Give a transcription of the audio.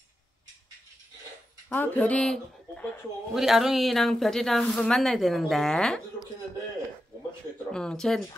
아, 별이, 우리 아롱이랑 별이랑 한번 만나야 되는데. 못 맞추겠더라. 응, 쟤.